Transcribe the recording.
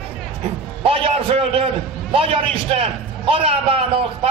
Magyar földön, magyar Isten, Arábának.